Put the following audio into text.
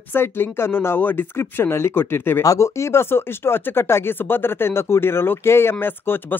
Website link ಅನ್ನು ನಾವು description ಅಲ್ಲಿ ಕೊಟ್ಟಿರ್ತೇವೆ. ಹಾಗೂ ಈ ಬಸ್ಸು ಇಷ್ಟು ಅಚ್ಚುಕಟ್ಟಾಗಿ ಸುಭದ್ರತೆಯಿಂದ ಕೂಡಿರಲು KMS coach bus.